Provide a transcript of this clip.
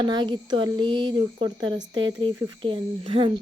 ಚೆನ್ನಾಗಿತ್ತು ಅಲ್ಲಿ. ದುಡ್ಡು ಕೊಡ್ತಾರಷ್ಟೇ, 350 ಅಂತ.